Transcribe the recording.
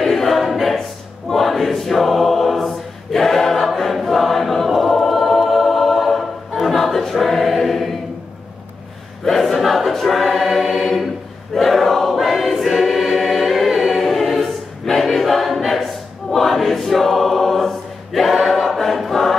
The next one is yours. Get up and climb aboard. Another train. There's another train. There always is. Maybe the next one is yours. Get up and climb.